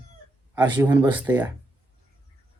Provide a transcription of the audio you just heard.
अशी होऊन बसते या.